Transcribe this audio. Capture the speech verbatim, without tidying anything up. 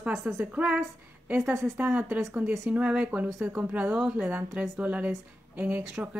Pastas de Crest, estas están a tres con diecinueve. Cuando usted compra dos, le dan tres dólares en extra.